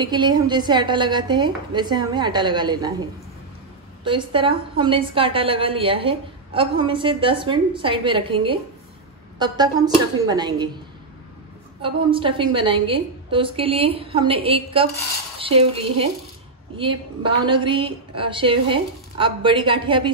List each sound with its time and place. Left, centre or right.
0.0 s a woman's voice: centre
11.8 s a woman's voice: centre